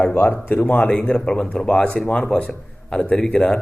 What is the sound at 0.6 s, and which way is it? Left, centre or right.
A man's voice, left.